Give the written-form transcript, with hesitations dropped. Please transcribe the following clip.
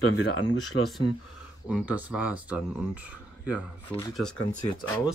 Dann wieder angeschlossen und das war es dann. Und ja, so sieht das Ganze jetzt aus.